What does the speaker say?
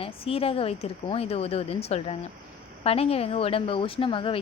சீராக வைத்திருக்கவும் இது உதவுதுன்னு சொல்கிறாங்க. பனங்கிழங்கு உடம்பை உஷ்ணமாக.